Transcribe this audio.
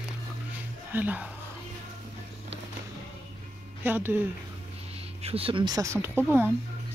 Alors, paire de chaussures, mais ça sent trop bon, hein.